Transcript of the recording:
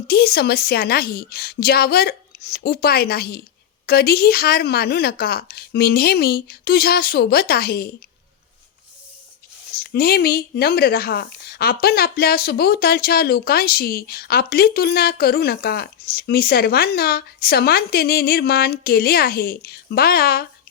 कोणतीही समस्या नाही ज्यावर उपाय नाही. कधीही हार मानू नका. मी नेहमी तुझ्या सोबत आहे. नेहमी नम्र रहा. आपण आपल्या सभोवतालच्या लोकांशी आपली तुलना करू नका. मी सर्वांना समानतेने निर्माण केले आहे. बाळा.